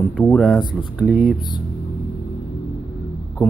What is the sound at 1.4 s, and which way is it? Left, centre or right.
Speech, centre.